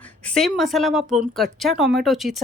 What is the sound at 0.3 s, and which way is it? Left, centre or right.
Speech, centre.